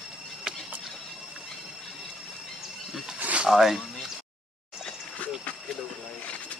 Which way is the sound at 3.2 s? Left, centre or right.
Right.